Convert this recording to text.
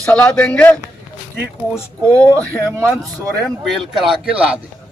सलाह देंगे कि उसको हेमंत सोरेन बेल करा के ला दे।